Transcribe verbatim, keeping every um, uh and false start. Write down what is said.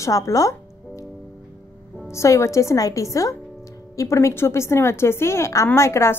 షాప్లో. సో ఇవి వచ్చేసి నైటీస్. ఇప్పుడు మీకు చూపిస్తున్నవి వచ్చేసి అమ్మ ఇక్కడ.